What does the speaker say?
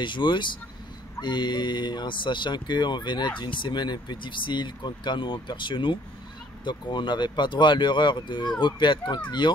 Joueuses et en sachant qu'on venait d'une semaine un peu difficile contre Caen, on perd chez nous. Donc on n'avait pas droit à l'erreur de reperdre contre Lyon.